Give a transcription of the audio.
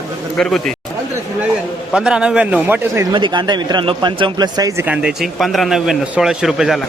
घरगुती. 1599. मोठ्या साईज मध्ये कांदा आहे मित्रांनो, 55+ साईज आहे कांद्याची. 1599, 1600 रुपये झाला.